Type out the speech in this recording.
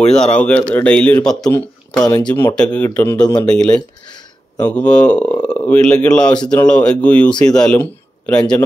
കോഴി താറാവൊക്കെ ഡെയിലി ഒരു 10ഉം 15ഉം മുട്ടയൊക്കെ കിട്ടുന്നുണ്ടെന്നുണ്ടെങ്കിൽ നമുക്കിപ്പോൾ വീട്ടിലേക്കുള്ള ആവശ്യത്തിനുള്ള എഗ്ഗ് യൂസ് ചെയ്താലും ഒരു 5 എണ്ണം.